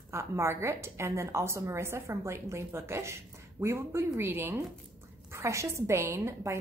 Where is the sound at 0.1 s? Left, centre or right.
Right.